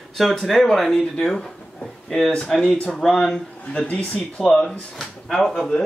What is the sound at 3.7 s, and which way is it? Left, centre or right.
Speech, left.